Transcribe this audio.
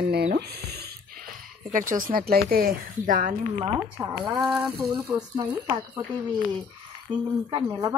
నేను ఇక్కడ చూసినట్లయితే దానిమ్మ చాలా పువ్వులు పూస్తున్నాయి. కాకపోతే ఇవి ఇంకా నిలబ.